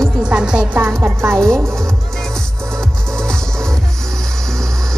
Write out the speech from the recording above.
ສີສັນແຕກຕ່າງກັນໄປ.